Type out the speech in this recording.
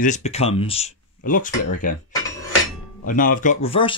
This becomes a log splitter again. And now I've got reverse